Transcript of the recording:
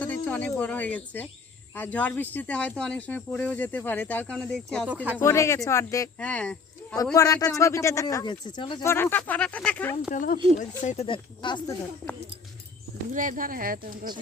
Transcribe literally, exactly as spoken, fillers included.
দেখছি অনেক বড় হয়ে গেছে, আর ঝড় বৃষ্টিতে হয়তো অনেক সময় পড়েও যেতে পারে, তার কারণে দেখছি আজকে যখন পড়ে গেছে অর্ধেক। হ্যাঁ, আর ওই ওই পড়াটা সাইডটা অনেকটা পড়েও ছবিটা দেখা। গেছে। চলো চলো পড়াটা পড়াটা দেখা। চল চলো, ওই সাইডটা দেখ, আসতে ধর। ঘুরে ধর। হ্যাঁ।